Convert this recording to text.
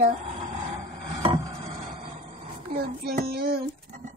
جونم.